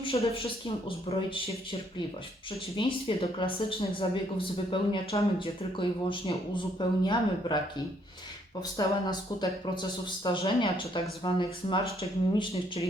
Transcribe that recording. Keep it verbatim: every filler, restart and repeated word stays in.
Przede wszystkim uzbroić się w cierpliwość. W przeciwieństwie do klasycznych zabiegów z wypełniaczami, gdzie tylko i wyłącznie uzupełniamy braki powstałe na skutek procesów starzenia czy tak zwanych zmarszczek mimicznych, czyli